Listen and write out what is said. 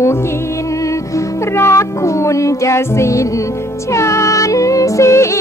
กิน รักคุณจะสิ้นฉันสิ้